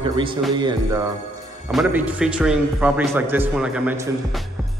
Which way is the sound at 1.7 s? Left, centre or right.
Centre.